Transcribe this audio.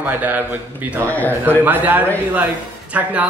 My dad would be talking right now. My dad would be like, technology.